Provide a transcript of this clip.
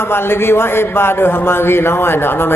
Ma lagi wa e ba do hama gi long wai no no.